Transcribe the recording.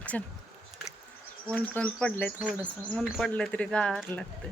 चल, ऊन पण पडलंय थोडंसं. ऊन पडलं तरी गार लागतंय.